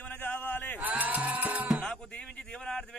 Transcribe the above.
కావాలి నాకు దీవించి దీవనార్థి.